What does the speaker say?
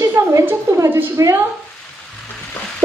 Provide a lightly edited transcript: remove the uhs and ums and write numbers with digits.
시선 왼쪽도 봐주시고요.